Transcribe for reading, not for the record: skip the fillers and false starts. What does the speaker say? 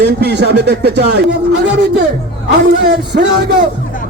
MP হিসাবে দেখতে চাই। আগামীতে আমরা এই সোনারগাঁও।